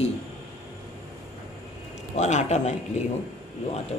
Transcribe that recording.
और आटा मैं ली हूँ, जो आटा।